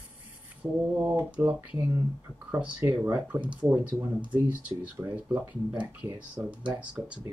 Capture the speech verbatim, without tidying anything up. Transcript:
Four blocking across here, right? Putting four into one of these two squares, blocking back here, so that's got to be